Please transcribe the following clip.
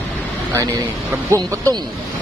Nah ini nih, Rebung Petung.